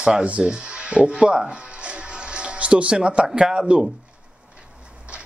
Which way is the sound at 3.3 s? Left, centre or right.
Centre.